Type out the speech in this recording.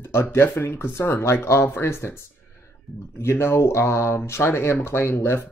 A definite concern. Like, for instance, you know, China Anne McClain left.